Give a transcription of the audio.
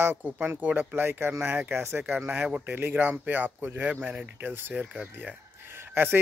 Coupon code apply करना है, कैसे करना है, वो टेलीग्राम पे आपको जो है मैंने डिटेल्स शेयर कर दिया है। ऐसे।